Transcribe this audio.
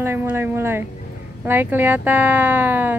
Mulai. Mulai kelihatan.